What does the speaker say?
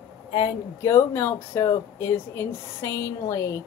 And goat milk soap is insanely